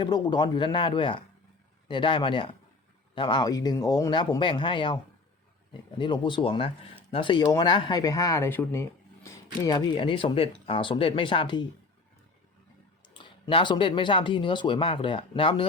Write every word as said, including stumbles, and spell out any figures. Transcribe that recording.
พโลกอุดรอยู่ด้านหน้าด้วยอ่ะ เนี่ยได้มาเนี่ย นะเอาอีกหนึ่งองค์นะ ผมแบ่งให้เอา อันนี้หลวงปู่สวงนะนะสี่องค์นะให้ไปห้าในชุดนี้ นี่ครับพี่อันนี้สมเด็จอ่าสมเด็จไม่ทราบที่ นะสมเด็จไม่ทราบที่เนื้อสวยมากเลยอะนะครับเนื้อ